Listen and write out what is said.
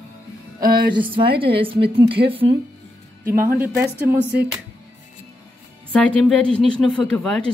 Das zweite ist mit dem Kiffen. Die machen die beste Musik. Seitdem werde ich nicht nur vergewaltigt,